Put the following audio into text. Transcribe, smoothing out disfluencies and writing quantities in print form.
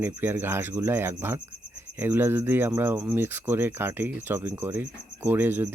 Napier ঘাসগুলো এক ভাগ, এগুলা যদি আমরা মিক্স করে কাটি, চপিং করে যদি।